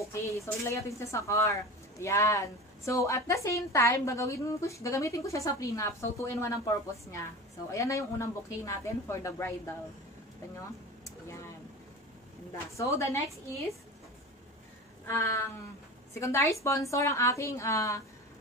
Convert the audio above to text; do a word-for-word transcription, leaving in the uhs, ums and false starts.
Okay, so ilagay natin siya sa car. Ayan. So, at the same time, gagawin ko, gagamitin ko siya sa prenup. So, two in one ang purpose niya. So, ayan na yung unang bouquet natin for the bridal. Ito nyo? Ayan. Ganda. So, the next is, ang secondary sponsor, ang aking uh,